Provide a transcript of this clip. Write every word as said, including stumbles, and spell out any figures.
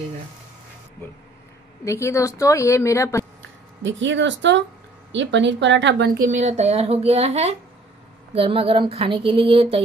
देखिए दोस्तों ये मेरा देखिए दोस्तों ये पनीर पराठा बनके मेरा तैयार हो गया है। गर्मा गर्म खाने के लिए तैयार।